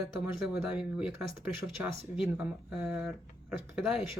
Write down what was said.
То, можливо, да, якраз прийшов час, він вам розповідає, що.